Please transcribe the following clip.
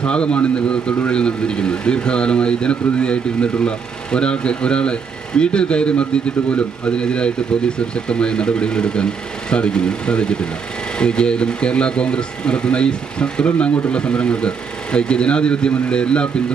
ഭാഗമാണ് ഇന്ന് തൊടുപുഴയിൽ നടന്നിരിക്കുന്നത്. ദീർഘകാലമായി ജനപ്രതിനിധിയായിട്ടിരുന്നിട്ടുള്ള ഒരാളെ വീട്ടിൽ കയറി മർദ്ദിച്ചിട്ട് പോലും അതിനെതിരായിട്ട് പോലീസ് ഒരു ശക്തമായ നടപടികളെടുക്കാൻ സാധിച്ചിട്ടില്ല. ഏതായാലും കേരള കോൺഗ്രസ് നടത്തുന്ന ഈ തുടർന്ന് അങ്ങോട്ടുള്ള സമരങ്ങൾക്ക് ഐക്യ ജനാധിപത്യ മുന്നണിയുടെ എല്ലാ പിന്തുണ.